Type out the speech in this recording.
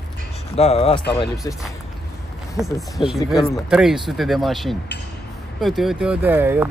Da, asta mai lipsește. Să zică Și vezi lumea. 300 de mașini. Uite, uite, eu de aia.